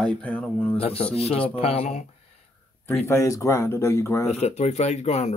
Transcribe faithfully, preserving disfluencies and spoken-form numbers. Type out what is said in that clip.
Light panel, one of those That's a sub panel. Three phase grinder. There you grinder. That's that three phase grinder.